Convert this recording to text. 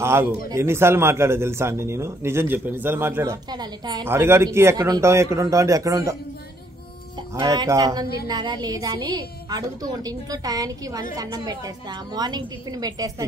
ఆగు, ఎన్నిసార్లు మాట్లాడా తెలుసా అండి నేను? నిజం చెప్పు, ఎన్నిసార్లు మాట్లాడా? అడిగడికి ఎక్కడుంటావు ఎక్కడుంటావు అంటే ఎక్కడుంటావు? అన్నం తిన్నారా లేదా అని అడుగుతూ ఉంటే ఇంట్లో టయానికి 1 అన్నం పెట్టేస్తా, మార్నింగ్ టిఫిన్ పెట్టేస్తా.